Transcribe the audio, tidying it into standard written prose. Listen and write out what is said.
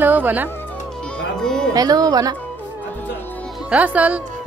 Hello भन, hello भन Russell.